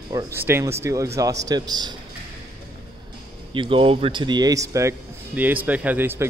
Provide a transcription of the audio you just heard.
Or stainless steel exhaust tips. You go over to the A-Spec. The A-Spec has A-Spec